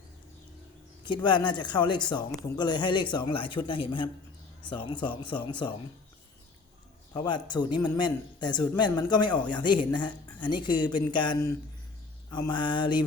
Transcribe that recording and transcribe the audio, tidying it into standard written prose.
คิดว่าน่าจะเข้าเลข 2 ผมก็เลยให้เลข 2 หลายชุดนะเห็นไหมครับ 2 2 2 2 เพราะว่าสูตรนี้มันแม่น แต่สูตรแม่นมันก็ไม่ออกอย่างที่เห็นนะฮะ อันนี้คือเป็นการ เอามารี